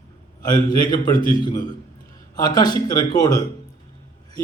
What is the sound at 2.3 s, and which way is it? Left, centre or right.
A man's voice, centre.